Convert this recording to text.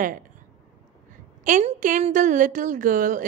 In came the little girl.